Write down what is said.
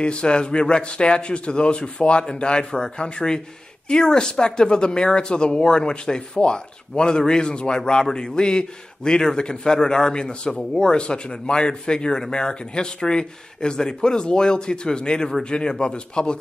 He says, we erect statues to those who fought and died for our country, irrespective of the merits of the war in which they fought. One of the reasons why Robert E. Lee, leader of the Confederate Army in the Civil War, is such an admired figure in American history is that he put his loyalty to his native Virginia above his public